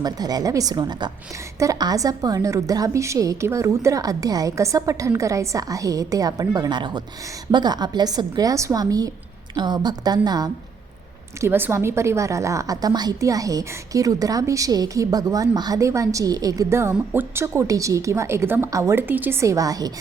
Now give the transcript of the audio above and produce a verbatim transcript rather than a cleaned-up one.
समर्थ लिहायला विसरू नका. तर आज आपण रुद्राभिषेक किंवा रुद्र अध्याय कसं पठण करायचं आहे ते आपण बघणार आहोत. बघा, आपल्या सगळ्या स्वामी भक्तांना किंवा स्वामी परिवाराला आता माहिती आहे की रुद्राभिषेक ही भगवान महादेवांची एकदम उच्च कोटीची किंवा एकदम आवडतीची सेवा आहे.